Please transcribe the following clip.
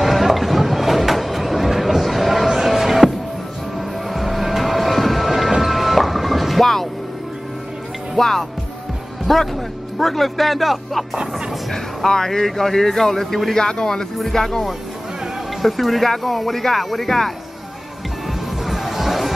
Wow. Wow. Brooklyn, Brooklyn, stand up. All right, here you go, here you go. Let's see what he got going. Let's see what he got going. Let's see what he got going. What he got? What he got?